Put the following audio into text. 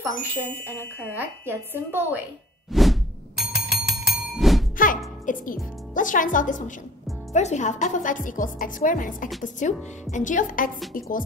Functions in a correct yet simple way. Hi, it's Eve. Let's try and solve this function. First, we have f of x equals x squared minus x plus 2 and g of x equals